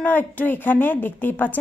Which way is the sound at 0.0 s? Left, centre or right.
Left.